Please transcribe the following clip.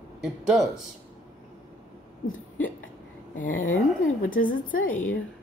It does. And what does it say?